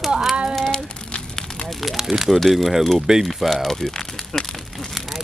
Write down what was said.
They thought they were gonna have a little baby fire out here.